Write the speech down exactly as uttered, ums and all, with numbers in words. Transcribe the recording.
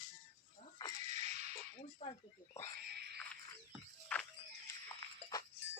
ऊस पाडते ते.